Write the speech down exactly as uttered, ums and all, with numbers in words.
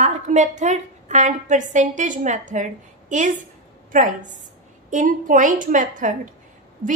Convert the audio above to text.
Arc method and percentage method is price. In point method, we